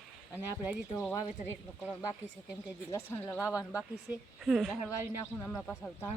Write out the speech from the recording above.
અને આપણે હજી તો વાવેતર એકનું કરવાનું બાકી છે, કેમ કે હજી લસણ વાવવાનું બાકી છે. લસણ વાવી નાખું ને હમણાં પાછા ધાણા.